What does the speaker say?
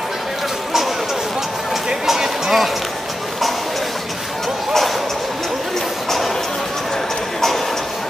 아.